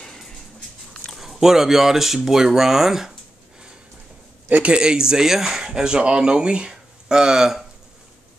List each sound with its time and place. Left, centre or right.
0.0 s dog: centre
0.9 s speech: centre
4.5 s a man's voice: right
4.7 s speech: centre